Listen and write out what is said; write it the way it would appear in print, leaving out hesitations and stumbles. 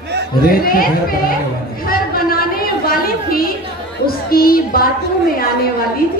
रेत पे घर बनाने वाली थी, उसकी बातों में आने वाली थी।